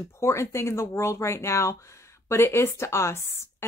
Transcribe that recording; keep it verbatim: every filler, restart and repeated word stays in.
Important thing in the world right now, but it is to us. And